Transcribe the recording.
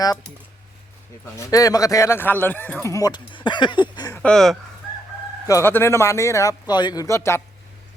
ครับ เอ๊ะมากระเททั้งคันเลย หมด เออ ก็เขาจะเน้นประมาณนี้นะครับ ก็อย่างอื่นก็จัด